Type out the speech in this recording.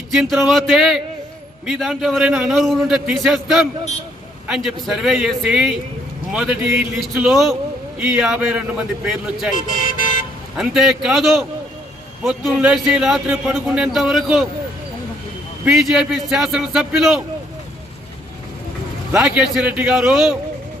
ఇచ్చిన తర్వాతే మీ దాంట్లో ఎవరైనా అనర్హులు ఉంటే తీసేస్తాం అని చెప్పి సర్వే చేసి మొదటి లిస్టులో ఈ 52 మంది పేర్లు వచ్చాయి. అంతేకాదు, పొద్దున్న లేచి రాత్రి పడుకునేంత వరకు బీజేపీ శాసనసభ్యులు రాకేష్ రెడ్డి గారు.